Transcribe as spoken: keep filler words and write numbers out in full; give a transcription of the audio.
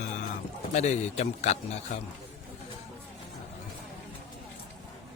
ไม่ได้จำกัดนะครับ